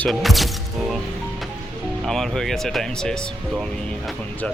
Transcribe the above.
চলো, তো আমার হয়ে গেছে টাইম শেষ, তো আমি এখন।